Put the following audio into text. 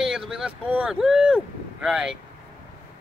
It'll be less bored. Woo! Right.